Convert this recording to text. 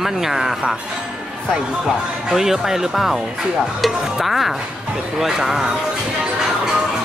มันงาค่ะ ใส่ดีกว่า เฮ้ยเยอะไปหรือเปล่า เชื่อ จ้าเป็ดด้วยจ้า